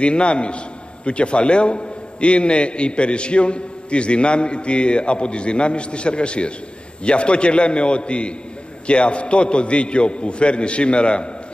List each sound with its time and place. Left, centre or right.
0.0 s a man's voice: left